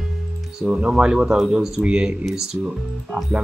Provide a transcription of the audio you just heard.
So normally what I will just do here is to apply.